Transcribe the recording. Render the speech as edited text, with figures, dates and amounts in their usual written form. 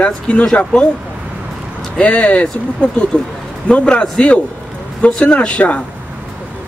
Que no Japão é subproduto. No Brasil, você não achar.